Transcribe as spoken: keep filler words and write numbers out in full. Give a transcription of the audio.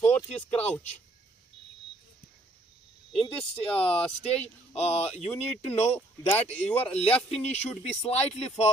Fourth is crouch. In this uh, stage, uh, you need to know that your left knee should be slightly